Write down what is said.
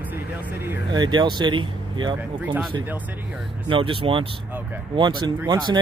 City, Del City, or? Del City. Yep. Okay. Three times Oklahoma City. In Del City, or just... No, just once. Okay. Once in